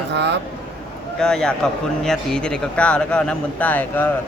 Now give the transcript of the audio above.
ครับ ก็อยากขอบคุณเฮียตีทีเด็ด99แล้วก็น้ำมนต์ใต้ก็